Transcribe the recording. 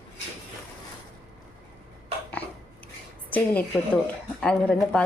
ஸ்ரீவில்லிபுத்தூர் அங்கேருந்து.